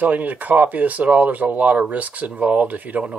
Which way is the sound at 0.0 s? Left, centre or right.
Right.